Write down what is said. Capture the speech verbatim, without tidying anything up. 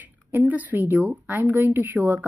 In this video, I am going to show a